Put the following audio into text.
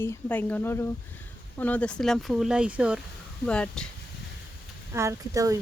বাইঙ্গনরও অন্য দেখছিলাম ফুল আইসর, বাট আর কিতা।